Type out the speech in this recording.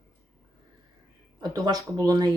А то важко було.